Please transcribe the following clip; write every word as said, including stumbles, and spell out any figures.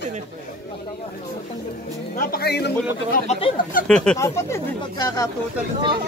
Napakainam mo lang kapatid. Kapatid. Pagkakatutal.